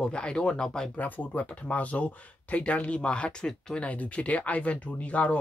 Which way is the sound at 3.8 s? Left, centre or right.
Left.